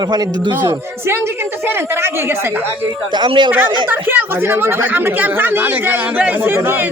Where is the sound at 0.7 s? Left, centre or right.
Right.